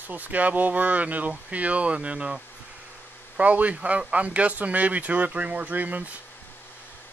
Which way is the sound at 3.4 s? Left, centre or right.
Right.